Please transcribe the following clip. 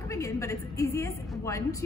Coming in, but it's easiest 1, 2.